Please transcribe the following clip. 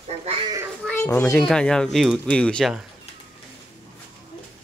爸爸，我们先看一下 view 一下。